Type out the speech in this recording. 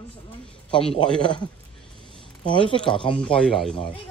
咁貴嘅？哇！啲 figure 咁貴㗎，原來。